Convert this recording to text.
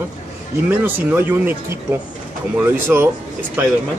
Y menos si no hay un equipo, como lo hizo Spider-Man.